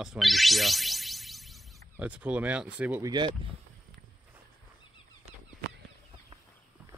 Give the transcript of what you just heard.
Last one just here. Let's pull them out and see what we get.